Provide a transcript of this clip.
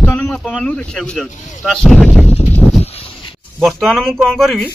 ବର୍ତ୍ତମାନ ମୁଁ ଆପଣମାନଙ୍କୁ ଦେଖିବାକୁ ଯାଉଛି, ତ ଆସନ୍ତୁ ଦେଖିବି। ବର୍ତ୍ତମାନ ମୁଁ କଣ କରିବି?